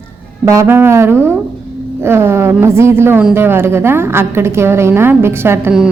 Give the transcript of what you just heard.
బాబావారు మసీదులో ఉండేవారు కదా, అక్కడికి ఎవరైనా భిక్షాటన.